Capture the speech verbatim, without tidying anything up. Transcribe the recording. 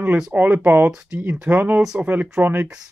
Is all about the internals of electronics.